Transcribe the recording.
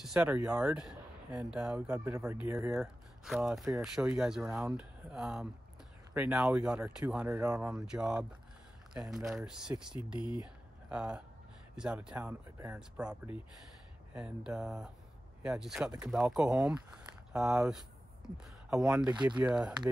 Just at our yard, and we got a bit of our gear here, so I figured I'd show you guys around. Right now we got our 200 out on the job, and our 60D is out of town at my parents' property. And yeah, I just got the Kobelco home. I wanted to give you a